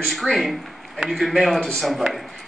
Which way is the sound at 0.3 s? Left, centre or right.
Centre.